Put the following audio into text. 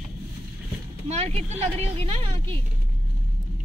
Market तो लग रही होगी ना यहाँ की।